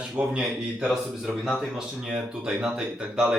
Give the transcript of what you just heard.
Siłownię i teraz sobie zrobię na tej maszynie, tutaj na tej i tak dalej.